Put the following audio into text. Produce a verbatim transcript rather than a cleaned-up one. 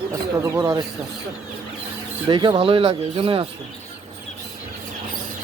একটার উপর আরেকটা, দেখে ভালোই লাগে, এই জন্যই আসছে।